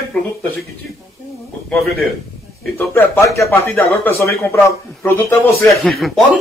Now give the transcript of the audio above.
Produto da Jequiti? Continua vendendo. Então prepare que a partir de agora o pessoal vem comprar produto é você aqui, viu? Pode.